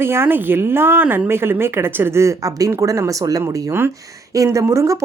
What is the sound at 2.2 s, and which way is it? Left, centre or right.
Speech, right.